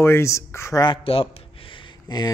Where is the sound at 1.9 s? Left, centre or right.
Left.